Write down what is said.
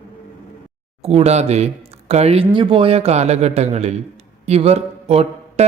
കൂടാതെ കഴിഞ്ഞുപോയ കാലഘട്ടങ്ങളിൽ ഇവർ.